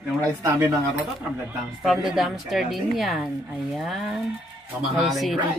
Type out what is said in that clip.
Yung rice namin, mga toto, from the dumpster. From the dumpster din yan. Ayan. May sili. Mamahaling Rice.